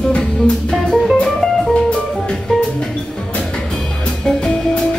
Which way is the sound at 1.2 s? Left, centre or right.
Centre.